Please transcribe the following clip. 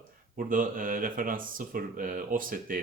Burada referans 0 offset değeri.